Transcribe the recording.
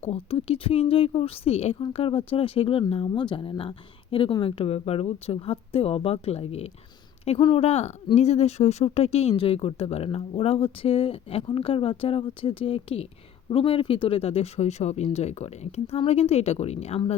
কত কিছু এনজয় করছি, এখনকার বাচ্চারা সেগুলোর নামও জানে না। এরকম একটা ব্যাপার, বুঝছো? ভাবতে অবাক লাগে। এখন ওরা নিজেদের শৈশবটাকেই এনজয় করতে পারে না। ওরা হচ্ছে, এখনকার বাচ্চারা হচ্ছে যে কি, রুমের ভিতরে তাদের শৈশব এনজয় করে, কিন্তু আমরা কিন্তু এটা করিনি। আমরা।